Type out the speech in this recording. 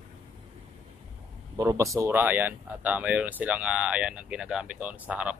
Puro basura, ayan. At mayroon silang ayan ang ginagamit doon sa harap.